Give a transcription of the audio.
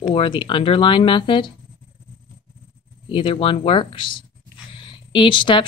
or the underline method. Either one works. Each step